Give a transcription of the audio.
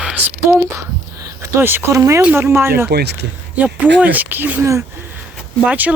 З помп. Хтось кормив нормально. Японський. Японський, блін. Бачили?